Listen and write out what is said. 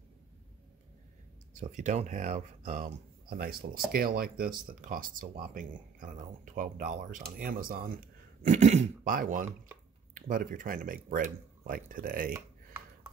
So if you don't have a nice little scale like this that costs a whopping, I don't know, $12 on Amazon, buy one. But if you're trying to make bread like today,